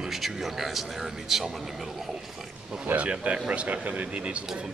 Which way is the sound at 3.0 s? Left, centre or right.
Right.